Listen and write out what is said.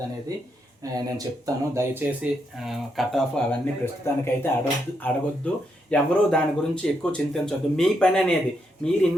అనేది నేను చెప్తాను. దయచేసి కట్ ఆఫ్ అవన్నీ ప్రస్తుతానికైతే అడగొద్దు. ఎవరు దాని గురించి ఎక్కువ చింతించొద్దు. మీ పని అనేది మీరు.